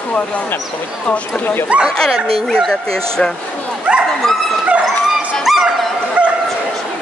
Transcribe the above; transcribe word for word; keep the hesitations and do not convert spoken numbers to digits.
Nem tudom, hogy tudja. Az eredményhirdetésre.